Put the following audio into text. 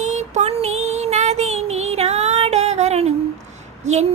பொன்னி நதி நீராட வரணும். என்.